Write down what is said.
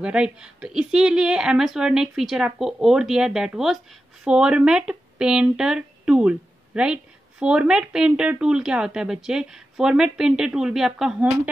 Right. तो इसीलिए MS word ने एक फीचर आपको और दिया है, that was format painter tool, right. Format painter tool क्या होता है बच्चे? Format painter tool भी आपका होम।